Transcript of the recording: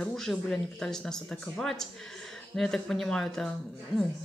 Оружие были, они пытались нас атаковать. Но я так понимаю, это, ну,